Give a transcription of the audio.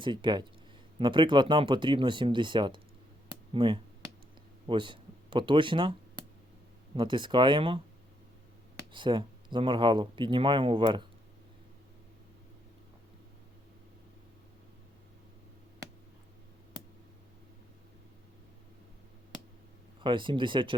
35. Наприклад, нам потрібно 70. Ми ось поточна, натискаємо. Все, заморгало. Піднімаємо вверх. Хай 74.